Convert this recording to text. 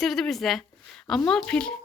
Bitirdi bize. Ama pil.